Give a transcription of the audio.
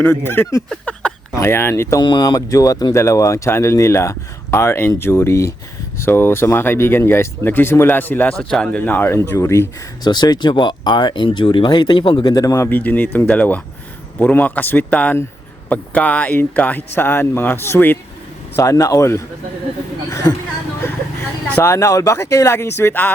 Sunod din. Ayan, itong mga magjowa itong dalawa, ang channel nila, R and Jury. So, sa mga kaibigan guys, nagsisimula sila sa channel na R and Jury. So, search nyo po, R and Jury. Makikita nyo po ang gaganda ng mga video nitong dalawa. Puro mga kaswitan, pagkain, kahit saan, mga sweet. Sana all. Sana all. Bakit kayo laging sweet?